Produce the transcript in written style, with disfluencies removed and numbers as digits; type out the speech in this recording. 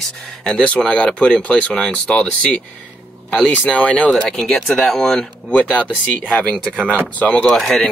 And this one I got to put in place when I install the seat. At least now I know that I can get to that one without the seat having to come out. So I'm gonna go ahead and